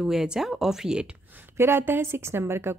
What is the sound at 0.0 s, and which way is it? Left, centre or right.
Speech, centre.